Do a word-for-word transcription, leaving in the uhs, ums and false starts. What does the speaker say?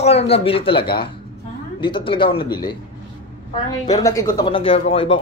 Ako na nabili talaga. Ha? Dito talaga ako nabili. Parang ngayon Pero nag-ikot ako, naghanap ako ng ibang.